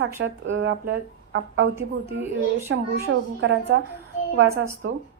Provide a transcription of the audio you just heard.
साक्षात आपल्या अवतीभोवती शंभू शंकरांचा वास असतो.